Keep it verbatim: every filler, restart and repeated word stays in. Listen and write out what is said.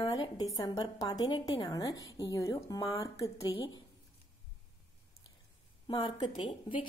December പതിനെട്ടിനാണ് ഈ ഒരു mark three mark three.